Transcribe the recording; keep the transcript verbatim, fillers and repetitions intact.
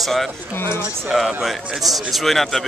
Side, uh, but it's it's really not that big.